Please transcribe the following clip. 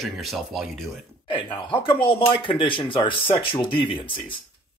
Yourself while you do it. Hey, now, how come all my conditions are sexual deviancies?